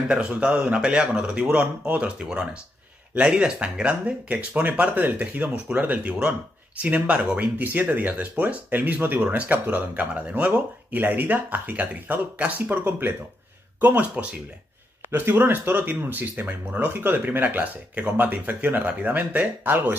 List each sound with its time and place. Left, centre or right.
0.1 s speech: centre
3.2 s speech: centre
15.0 s speech: right